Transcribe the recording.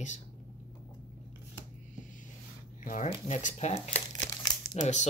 Alright, next pack. Another